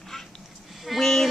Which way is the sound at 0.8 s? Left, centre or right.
Centre.